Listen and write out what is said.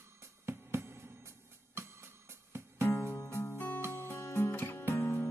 (no speech)